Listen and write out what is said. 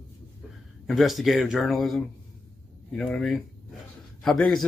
Investigative journalism. You know what I mean? How big is